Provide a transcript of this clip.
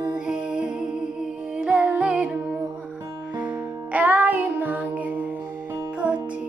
Helt alene, mor, er I mange på de.